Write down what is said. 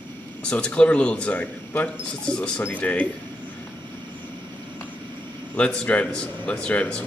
So it's a clever little design, but since it's a sunny day, let's drive this. Let's drive this.